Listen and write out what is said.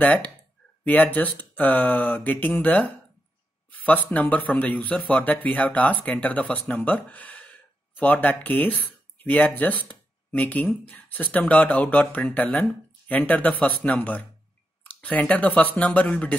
That we are just getting the first number from the user. For that we have to ask enter the first number. For that case we are just making system.out.println enter the first number. So enter the first number will be